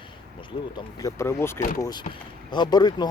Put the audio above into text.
Можливо, там для перевозки якогось габаритного.